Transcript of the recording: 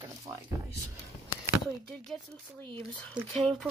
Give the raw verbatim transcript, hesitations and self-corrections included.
Gonna fly, guys. So we did get some sleeves. We came from.